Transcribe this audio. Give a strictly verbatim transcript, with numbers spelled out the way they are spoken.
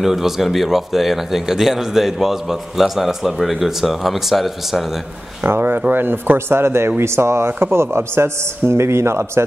Knew it was going to be a rough day, and I think at the end of the day it was, but last night I slept really good, so I'm excited for Saturday. All right, right, and of course Saturday we saw a couple of upsets, maybe not upsets.